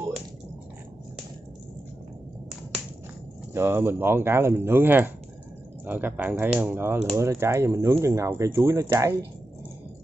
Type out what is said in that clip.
Rồi mình bỏ con cá lên mình nướng ha. Đó, các bạn thấy không? Đó, lửa nó cháy rồi mình nướng chừng nào cây chuối nó cháy.